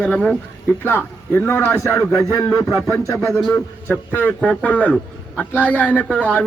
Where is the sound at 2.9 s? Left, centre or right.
Left.